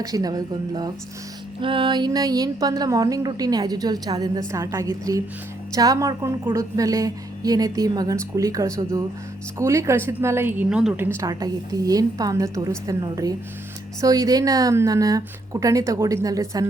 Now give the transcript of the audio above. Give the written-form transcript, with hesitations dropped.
Navalgund vlogs. ಇನ್ನು ಏನಪ್ಪ ಅಂದ್ರೆ morning routine as usual ಚಾದಿಂದ start ಆಗೈತೆ ರೀ. ಚಹಾ ಮಾಡ್ಕೊಂಡು ಕುಡಿದ್ಮೇಲೆ ಏನೈತಿ, ಮಗನ ಸ್ಕೂಲಿಗೆ ಕಳ್ಸೋದು. ಸ್ಕೂಲಿಗೆ ಕಳ್ಸಿದ್ಮೇಲೆ ಈಗ ಇನ್ನೊಂದು ರುಟೀನ್ ಸ್ಟಾರ್ಟ್ ಆಗೈತಿ. ಏನಪ್ಪ ಅಂದ್ರೆ ತೋರಿಸ್ತೇನೆ ನೋಡ್ರಿ. ಸೊ ಇದೇನು ನಾನು ಕುಟಾಣಿ ತಗೊಂಡಿದ್ನಲ್ರಿ ಸಣ್ಣ.